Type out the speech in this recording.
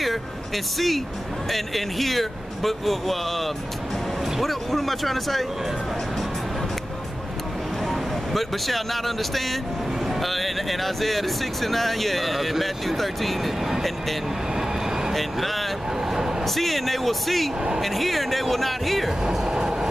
And see and hear, but what am I trying to say? But shall not understand. And Isaiah the 6 and 9, yeah, and Matthew 13 and 9. Seeing they will see, and hearing they will not hear.